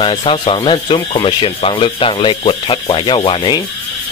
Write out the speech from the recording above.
2022 ၼၼ်ႉ ၸုမ်းၶွမ်ႇမသျိၼ်ႇပၢင်လိူၵ်ႈတင်ႈ လႆႈၵူတ်ႇထတ်းၵႂႃႇယဝ်ႉဝႃႈၼႆ။